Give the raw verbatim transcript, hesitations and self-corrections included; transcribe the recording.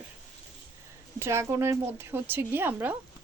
ড্রাগনের মধ্যে হচ্ছে গিয়ে আমরা।